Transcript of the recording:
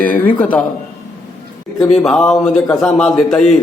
विकत आहोत. कमी भावामध्ये कसा माल देता येईल.